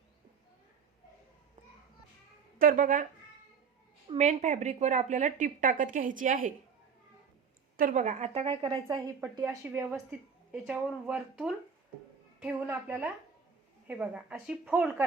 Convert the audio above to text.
तर बघा, मेन फॅब्रिकवर आपल्याला टीप टाकत घ्यायची आहे. तर बघा, आता काय करायचं आहे, ही पट्टी अशी व्यवस्थित याच्यावरून वरतून ठेवून आपल्याला हे बघा अशी फोल्ड.